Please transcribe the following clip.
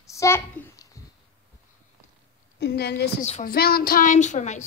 Set. And then this is for Valentine's for my